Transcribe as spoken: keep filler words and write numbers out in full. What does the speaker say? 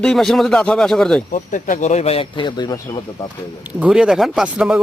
দুই মাসের মধ্যে দাঁত হবে আশা করা যায়। প্রত্যেকটা গরুই ভাই এক থেকে দুই মাসের মধ্যে দাঁত হয়ে যাবে। ঘুরিয়ে দেখান পাঁচ নম্বর।